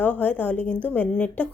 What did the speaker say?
হয় তাহলে কিন্তু ম্যারিনেটটা।